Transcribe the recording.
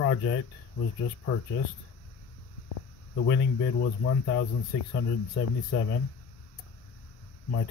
Project was just purchased. The winning bid was 1,677. My